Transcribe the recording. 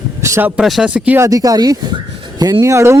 प्रशासकीय अधिकारी यांनी अडवून.